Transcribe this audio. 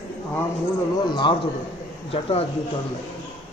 ఆ మూలలో నారదుడు జటాజూటాన్ని.